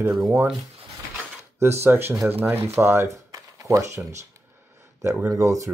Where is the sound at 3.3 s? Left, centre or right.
Right.